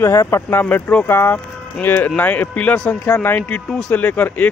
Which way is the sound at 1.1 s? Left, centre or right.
Left.